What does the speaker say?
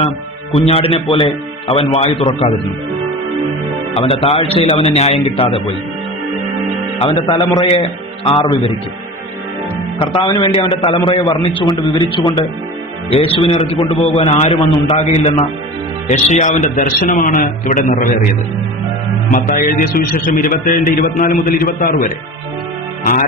കുഞ്ഞാടിനെ പോലെ അവൻ വായു തുറക്കാതിരുന്നു. അവന്റെ താഴ്ചയിൽ അവന് ന്യായം കിട്ടാതെ പോയി. അവന്റെ തലമുറയെ ആർ വിവരിക്കും? കർത്താവിന് വേണ്ടി അവന്റെ തലമുറയെ വർണ്ണിച്ചുകൊണ്ട് വിവരിച്ചുകൊണ്ട് യേശുവിനെ ഇറക്കിക്കൊണ്ടുപോകുവാൻ ആരും അന്നുണ്ടാകയില്ലെന്ന യെശയ്യാവിന്റെ ദർശനമാണ് ഇവിടെ നിറവേറിയത്. മത്തായി എഴുതിയ സുവിശേഷം 27:24 മുതൽ 26 വരെ.